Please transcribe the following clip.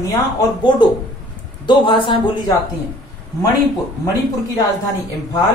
और बोडो दो भाषाएं बोली जाती हैं। मणिपुर, मणिपुर की राजधानी इम्फाल।